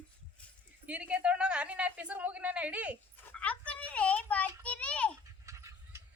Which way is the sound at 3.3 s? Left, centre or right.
Centre.